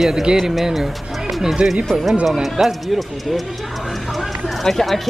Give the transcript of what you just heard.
Yeah, the Gaede manual. I mean, dude, he put rims on that. That's beautiful, dude. I can't.